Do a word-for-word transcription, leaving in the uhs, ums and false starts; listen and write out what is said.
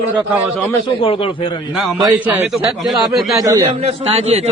રખાવો છો? અમે શું ગોળ ગોળ ફેરવીએ? ના, અમારી અમે તો સાહેબ, ચલો આપણે ત્યાં જઈએ, ત્યાં જઈએ.